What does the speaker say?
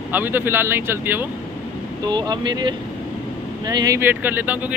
अभी तो फ़िलहाल नहीं चलती है वो। तो अब मैं यहीं वेट कर लेता हूँ क्योंकि।